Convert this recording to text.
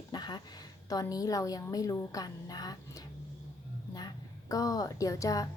นะคะ ตอนนี้เรายังไม่รู้กันนะคะ นะก็เดี๋ยวจะ